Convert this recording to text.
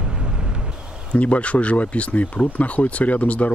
Небольшой живописный пруд находится рядом с дорогой.